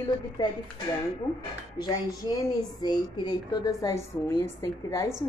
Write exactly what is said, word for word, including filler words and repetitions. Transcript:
Quilo de pé de frango, já higienizei, tirei todas as unhas, tem que tirar as unhas.